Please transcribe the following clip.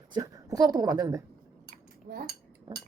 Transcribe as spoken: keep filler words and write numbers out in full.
진짜 복숭아부터 먹으면 안 되는데. 왜? 어?